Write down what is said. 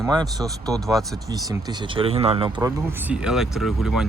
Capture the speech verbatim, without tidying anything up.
Немає, всього сто двадцять вісім тисяч оригінального пробігу, всі електрорегулювання.